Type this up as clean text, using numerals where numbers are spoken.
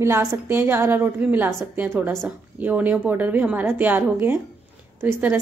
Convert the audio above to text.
मिला सकते हैं या अरारोट भी मिला सकते हैं थोड़ा सा। ये ओनियन पाउडर भी हमारा तैयार हो गया है। तो इस तरह।